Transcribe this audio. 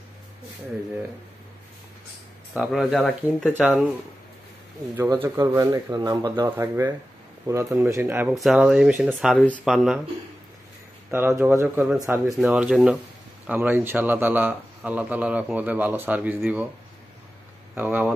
এই যে, তো আপনারা যারা কিনতে চান যোগাযোগ করবেন, এখানে নাম্বার দেওয়া থাকবে। পুরাতন মেশিন এবং যারা এই মেশিনের সার্ভিস পান না তারা যোগাযোগ করবেন সার্ভিস নেওয়ার জন্য। আমরা ইনশাআল্লাহ তাআলা আল্লাহ তাআলার রহমতে ভালো সার্ভিস দিব এবং আমাদের।